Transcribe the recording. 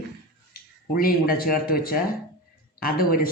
ഉള്ളിയും കൂടെ ചേർത്ത് വെച്ച് അത് ഒരു.